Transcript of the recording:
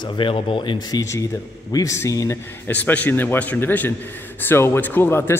Available in Fiji that we've seen, especially in the Western Division. So what's cool about this